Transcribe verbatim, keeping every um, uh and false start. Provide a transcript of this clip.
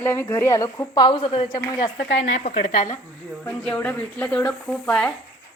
मी घरी आलो, खूप पाऊस होता, त्याच्यामुळे जास्त काय नाही पकडता आलं, पण जेवढं भेटलं तेवढं खूप आहे.